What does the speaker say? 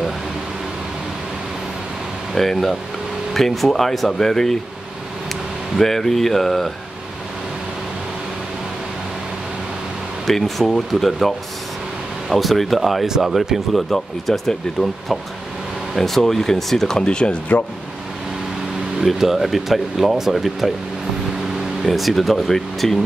And painful eyes are very, very painful to the dogs. Ulcerated eyes are very painful to the dog. It's just that they don't talk. And so you can see the condition has dropped with the appetite loss or appetite. You can see the dog is very thin.